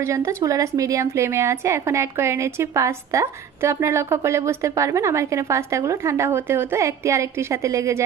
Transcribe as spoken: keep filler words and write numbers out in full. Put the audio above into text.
পর্যন্ত চুলার আঁচ মিডিয়াম ফ্লেমে আছে। এখন অ্যাড করে নিচ্ছি পাস্তা। তো আপনারা লক্ষ্য করলে বুঝতে পারবেন আমার এখানে পাস্তাগুলো ঠান্ডা হতে হতে একটি আরেকটির সাথে লেগে যায়।